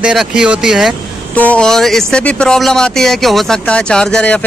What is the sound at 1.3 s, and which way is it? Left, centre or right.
Speech, left.